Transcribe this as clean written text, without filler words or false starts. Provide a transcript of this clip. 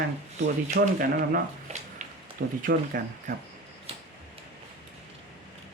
ตัวที่ชนกันนะครับเนาะ ตัวที่ชนกันครับ